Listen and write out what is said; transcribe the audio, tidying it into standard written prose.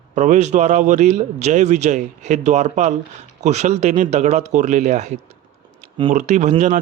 प्रवेशद्वारावरील जय विजय हे द्वारपाल कुशलतेने दगडात कोरलेले आहेत. मूर्तिभंजना.